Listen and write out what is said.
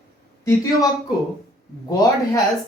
তৃতীয় বাক্য, god has.